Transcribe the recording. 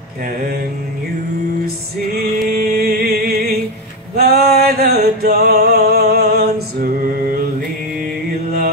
Can you see by the dawn's early light?